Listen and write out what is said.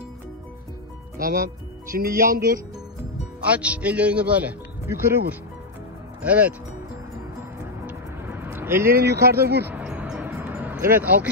Tamam. Şimdi yan dur. Aç ellerini böyle. Yukarı vur. Evet. Ellerini yukarıda vur. Evet, alkış.